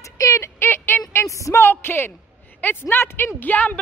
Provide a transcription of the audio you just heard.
In smoking. It's not in gambling.